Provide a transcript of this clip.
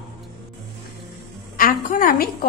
এখন আমি